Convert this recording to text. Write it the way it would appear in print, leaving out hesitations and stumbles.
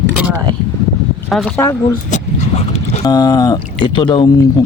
Kuha eh. Sagol-sagol. Ito daw.